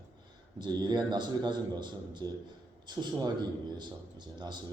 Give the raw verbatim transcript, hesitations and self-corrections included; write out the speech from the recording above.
이제 예리한 낫을 가진 것은 이제 추수하기 위해서 이제 낫을.